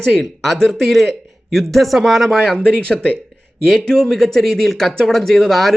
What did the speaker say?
അതിർത്തിയിലെ യുദ്ധസമാനമായ അന്തരീക്ഷത്തെ ഏറ്റവും മികച്ച രീതിയിൽ കച്ചവടം ചെയ്തത് ആര്?